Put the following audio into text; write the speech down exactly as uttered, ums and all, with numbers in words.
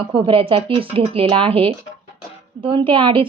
खोबऱ्याचा किस घेतलेला आहे. दोन ते अडीच.